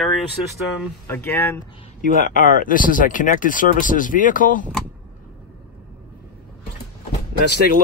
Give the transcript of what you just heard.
Stereo system. Again, this is a connected services vehicle. Let's take a look.